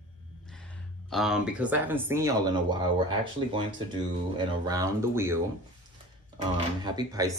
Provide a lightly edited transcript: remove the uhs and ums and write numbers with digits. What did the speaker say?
Because I haven't seen y'all in a while, we're actually going to do an around the wheel. Happy Pisces.